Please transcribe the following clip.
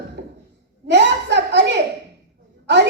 Ne yapsak Ali? Ali.